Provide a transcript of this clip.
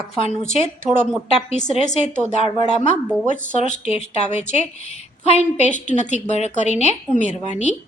રાખવાનું છે. થોડો મોટા પીસ રહેશે તો દાળવડામાં બહુ જ સરસ ટેસ્ટ આવે છે. ફાઇન પેસ્ટ નથી કરીને ઉમેરવાની.